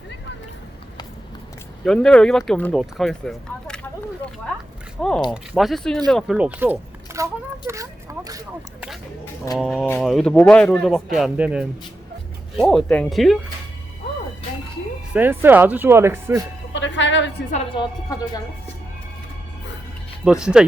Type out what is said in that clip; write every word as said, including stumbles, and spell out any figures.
연대가 여기밖에 없는데 어떡하겠어요. 아, 다 가려서 그런 거야? 어, 마실 수 있는 데가 별로 없어. 나 화장실은? 나 화장실 가고 싶은데. 어, 여기도 mobile order밖에 안 되는. 오, thank you. 어, thank you. 센스 아주 좋아, 렉스. 오빠를 가위바위보 진 사람이 저 가져오게 할래? 너 진짜.